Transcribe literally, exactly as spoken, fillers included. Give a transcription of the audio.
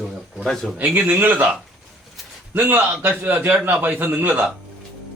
കൊട. എങ്കിൽ നിങ്ങൾ താ, നിങ്ങൾ ചേട്ടൻ ആ പൈസ നിങ്ങൾ താ.